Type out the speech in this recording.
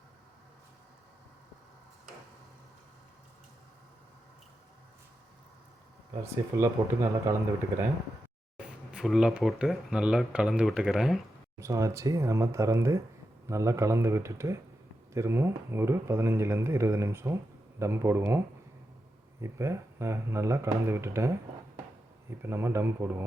அரிசியை ஃபுல்லாக போட்டு நல்லா கலந்து விட்டுக்கிறேன். ஃபுல்லாக போட்டு நல்லா கலந்து விட்டுக்கிறேன். நிமிஷம் ஆச்சு. நம்ம திறந்து நல்லா கலந்து விட்டுட்டு திரும்பவும் ஒரு 15லேருந்து 20 நிமிஷம் டம் போடுவோம். இப்போ நான் நல்லா கலந்து விட்டுட்டேன். இப்போ நம்ம டம் போடுவோம்.